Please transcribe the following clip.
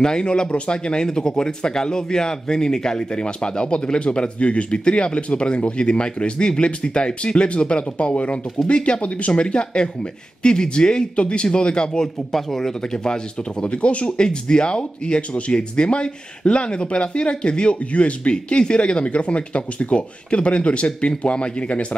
Να είναι όλα μπροστά και να είναι το κοκορέτσι στα καλώδια δεν είναι η καλύτερη μας πάντα. Οπότε βλέπεις εδώ πέρα τις δύο USB 3, βλέπεις εδώ πέρα την υποδοχή τη microSD, βλέπεις τη Type-C, βλέπεις εδώ πέρα το Power On το κουμπί και από την πίσω μεριά έχουμε τη VGA, το DC 12 V που πας ωραιότατα και βάζεις το τροφοδοτικό σου, HD out ή έξοδος ή HDMI, LAN εδώ πέρα θύρα και δύο USB και η θύρα για τα μικρόφωνα και το ακουστικό. Και εδώ πέρα είναι το reset pin που άμα γίνει καμιά.